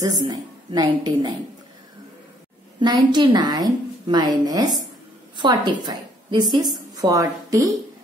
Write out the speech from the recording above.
Is 9. 99. 99 minus 45. This is 40.